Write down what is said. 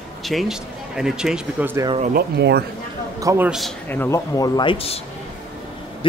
Changed, and it changed because there are a lot more colors and a lot more lights.